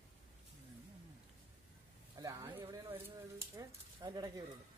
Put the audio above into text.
അല്ല, ആണി എവിടെയാണ് വരുന്നത്? അതിന്റെ ഇടയ്ക്ക് വരുള്ളൂ.